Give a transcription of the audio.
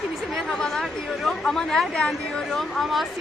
Hepinize merhabalar diyorum ama nereden diyorum? Amasya.